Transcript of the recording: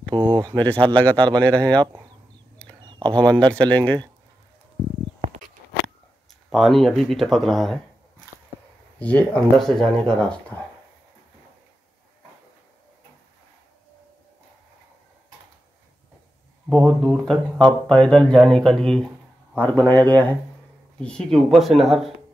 तो मेरे साथ लगातार बने रहें आप। अब हम अंदर चलेंगे। पानी अभी भी टपक रहा है। ये अंदर से जाने का रास्ता है। बहुत दूर तक आप पैदल जाने का लिए मार्ग बनाया गया है। इसी के ऊपर से नहर।